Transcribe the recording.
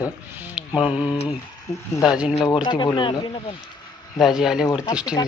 म्हणून दाजींना वरती बोलवलं. दाजी आले वरती स्टील.